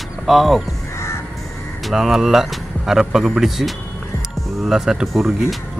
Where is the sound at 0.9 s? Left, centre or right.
Left.